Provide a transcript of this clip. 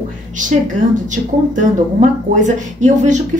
chegando, te contando alguma coisa, e eu vejo que